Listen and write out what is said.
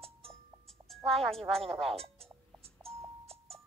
Why are you running away?